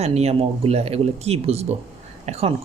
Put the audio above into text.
নিয়ামকগুলো, এগুলো কি বুঝবো এখন?